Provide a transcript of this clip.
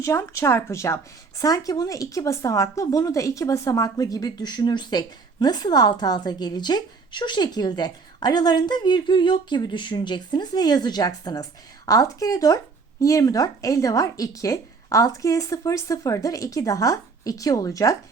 Çarpacağım. Sanki bunu iki basamaklı, bunu da iki basamaklı gibi düşünürsek nasıl alt alta gelecek? Şu şekilde. Aralarında virgül yok gibi düşüneceksiniz ve yazacaksınız. 6 kere 4 24, elde var 2. 6 kere 0 0'dır. 2 daha 2 olacak.